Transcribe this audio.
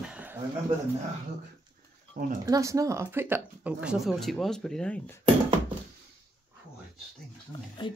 I remember them now, look. Oh no. That's not. I've picked that up because I thought it was, but it ain't. Oh, it stinks, doesn't it? It